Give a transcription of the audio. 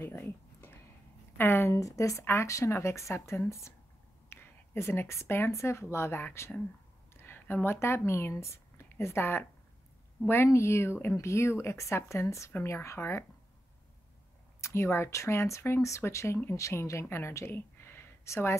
And this action of acceptance is an expansive love action. And what that means is that when you imbue acceptance from your heart, you are transferring, switching, and changing energy. So as